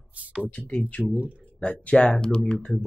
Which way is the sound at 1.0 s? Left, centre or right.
Right.